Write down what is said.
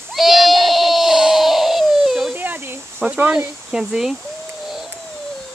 Show Daddy. What's wrong, Kenzie?